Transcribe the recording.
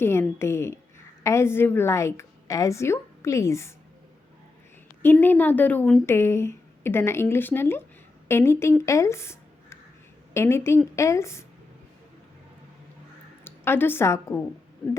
ಇಚ್ಛೆಯಂತೆ. As you like, as you please. ಇನ್ನೇನಾದರೂ ಉಂಟೆ? ಇದನ್ನು ಇಂಗ್ಲೀಷ್ನಲ್ಲಿ, Anything else? Anything else? ಅದು ಸಾಕು.